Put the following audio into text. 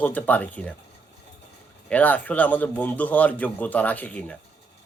হতে পারে কিনা, এরা আসলে আমাদের বন্ধু হওয়ার যোগ্যতা রাখে কিনা।